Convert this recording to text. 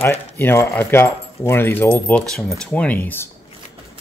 I've got one of these old books from the 20s.